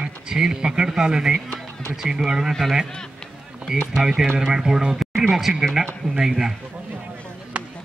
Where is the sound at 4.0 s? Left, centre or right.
Centre.